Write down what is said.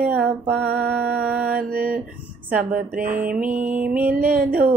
अपार। सब प्रेमी मिल।